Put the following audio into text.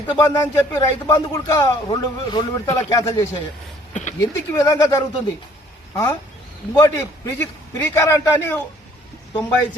రైతు బంధు అని చెప్పి రైతు బంధు కూడా రెండు విడతల క్యాన్సిల్ చేసాయి. ఎందుకు ఈ విధంగా జరుగుతుంది? ఇంకోటి ఫ్రీ కరెంట్ అని 90.